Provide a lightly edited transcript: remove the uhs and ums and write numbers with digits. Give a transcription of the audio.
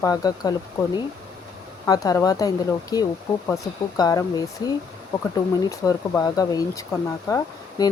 బాగా కలుపుకొని ఆ తర్వాత ఇందులోకి ఉప్పు, పసుపు, కారం వేసి ఒక 2 మినిట్స్ వరకు బాగా వేయించుకున్నాక నేను.